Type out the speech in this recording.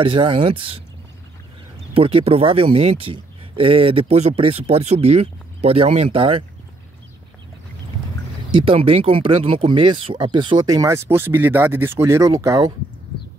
Já antes, porque provavelmente depois o preço pode subir, pode aumentar. E também comprando no começo, a pessoa tem mais possibilidade de escolher o local.